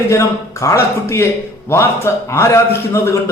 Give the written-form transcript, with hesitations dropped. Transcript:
ജനം കാളക്കുട്ടിയെ വാർത്ത് ആരാധിക്കുന്നത് കണ്ടു.